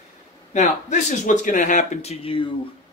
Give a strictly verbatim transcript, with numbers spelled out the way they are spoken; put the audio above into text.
Now, this is what's gonna happen to you.